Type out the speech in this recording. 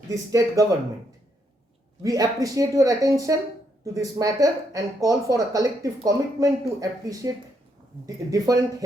The state government. We appreciate your attention to this matter and call for a collective commitment to appreciate different.